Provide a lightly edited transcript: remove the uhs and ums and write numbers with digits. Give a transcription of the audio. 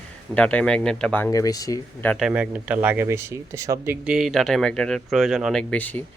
ডাটাই ম্যাগনেটটা ভাঙে বেশি, ডাটাই ম্যাগনেটটা লাগে বেশি। তো সব দিক দিয়েই ডাটাই ম্যাগনেটের প্রয়োজন অনেক বেশি।